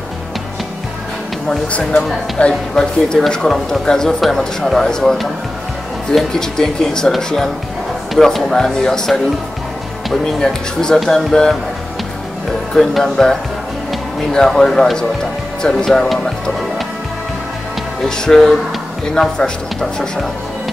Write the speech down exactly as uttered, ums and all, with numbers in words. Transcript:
Mondjuk szerintem egy vagy két éves koromtól kezdve folyamatosan rajzoltam. Ilyen kicsit ilyen kényszeres, ilyen grafománia-szerű, hogy minden kis füzetembe, meg könyvembe mindenhol rajzoltam, ceruzával, meg tollal. És én nem festettem sosem.